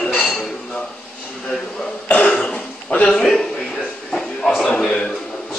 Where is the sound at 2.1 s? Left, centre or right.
Left.